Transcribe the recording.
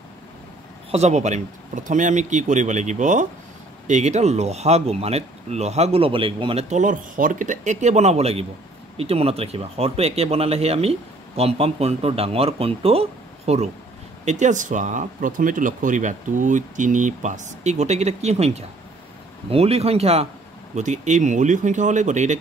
সজাব পাৰিম। প্ৰথমে আমি কি কৰিব লাগিব? এইকেইটা লসাগু, মানে লসাগু ল'ব লাগিব, মানে তলৰ হৰকেইটা একে বনাব লাগিব। এইটো মনত ৰাখিবা, হৰটো একে বনালেহে আমি গম পাম কোনটো ডাঙৰ কোনটো সৰু। এতিয়া চোৱা, প্ৰথমে এইটো লক্ষ্য কৰিবা, 2, 3, 5, এই গোটেইকেইটা কি সংখ্যা? মৌলিক সংখ্যা। গতিকে এই মৌলিক সংখ্যা হ'লে গোটেইকেইটা।